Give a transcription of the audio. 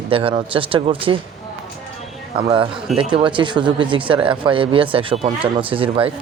দেখানোর চেষ্টা করছি। আমরা দেখতে পাচ্ছি সুজুকি জিক্সার FI ABS 155 সিসির বাইক।